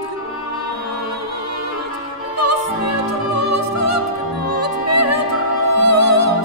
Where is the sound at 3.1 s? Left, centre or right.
Right.